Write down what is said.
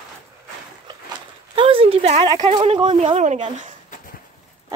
That wasn't too bad. I kind of want to go in the other one again.